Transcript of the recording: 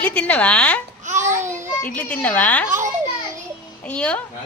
ఇడ్లీ తిన్నవా? ఇడ్లీ తిన్నవా? అయ్యో.